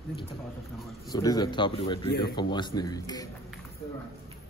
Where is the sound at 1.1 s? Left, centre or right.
Centre.